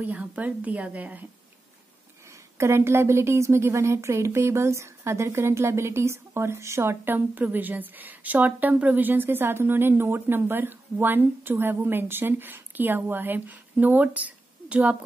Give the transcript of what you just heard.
यहाँ पर दिया गया है। करंट लाइबिलिटीज में गिवन है trade payables, other current liabilities और short term provisions. Short term provisions के साथ उन्होंने नोट नंबर 1 जो है वो मेंशन किया हुआ है। नोट्स जो आपको